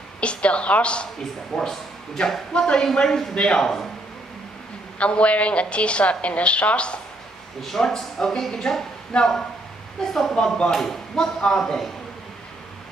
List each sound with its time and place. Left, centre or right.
0.2 s a woman's voice: left
1.5 s a woman's voice: centre
4.9 s a woman's voice: left
7.6 s speech: centre
9.1 s a woman's voice: left
10.0 s speech: centre